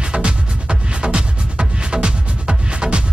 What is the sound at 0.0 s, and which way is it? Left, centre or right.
Music, right.